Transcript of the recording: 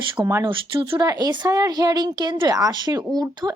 মানুষ। চুঁচুড়ার SIR hearing কেন্দ্রে 80-র ঊর্ধ্ব।